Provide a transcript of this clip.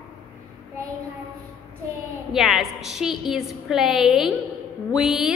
Play Yes, she is playing with.